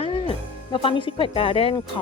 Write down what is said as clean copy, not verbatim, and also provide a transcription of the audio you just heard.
มาฟ้ามี Secret Garden ข